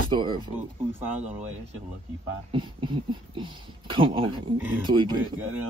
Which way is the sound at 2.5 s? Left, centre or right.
Centre.